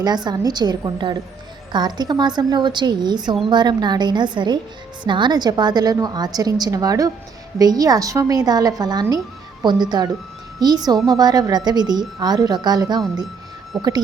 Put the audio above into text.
కైలాసాన్ని చేరుకుంటాడు. కార్తీక మాసంలో వచ్చే ఏ సోమవారం నాడైనా సరే స్నాన జపాదులను ఆచరించిన వాడు 1000 అశ్వమేధాల ఫలాన్ని పొందుతాడు. ఈ సోమవార వ్రత విధి 6 రకాలుగా ఉంది. ఒకటి.